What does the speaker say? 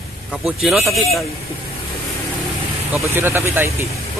Cappuccino tapi Thai tea. Cappuccino tapi Thai tea.